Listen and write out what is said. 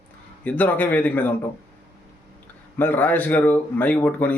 ఇద్దరు ఒకే వేదిక మీద ఉంటాం. మళ్ళీ రాజేష్ గారు మైక్ పట్టుకొని.